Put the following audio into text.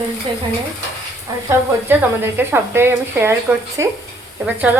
চলছে এখানে আর সব হচ্ছে, তোমাদেরকে সবটাই আমি শেয়ার করছি। এবার চলো।